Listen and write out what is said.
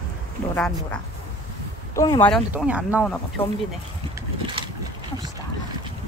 노란 노란. 똥이 마려운데 똥이 안 나오나 봐. 변비네. 합시다.